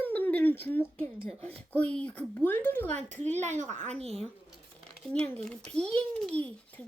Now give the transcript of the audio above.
분들은 주목해주세요. 거의 그 몰드류가 드림라이너가 아니에요. 그냥 여기 비행기.